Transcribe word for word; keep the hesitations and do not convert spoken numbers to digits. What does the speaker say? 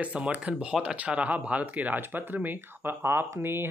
समर्थन बहुत अच्छा रहा भारत के राजपत्र में और आपने।